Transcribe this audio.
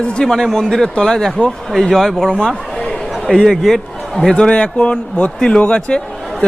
এসেছি মানে মন্দিরের তলায়। দেখো এই জয় বড় মা, এই যে গেট, ভেতরে এখন ভর্তি লোক আছে। তো।